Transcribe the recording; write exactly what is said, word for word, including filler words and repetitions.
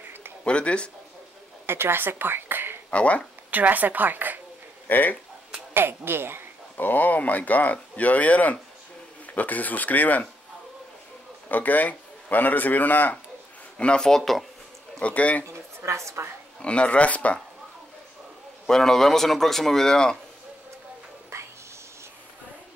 What is this? A Jurassic Park. A what? Jurassic Park. Egg? Egg, yeah. Oh my God. ¿Ya vieron? Los que se suscriban. Ok. Van a recibir una, una foto. Ok. And it's raspa. Una raspa. Bueno, nos vemos en un próximo video.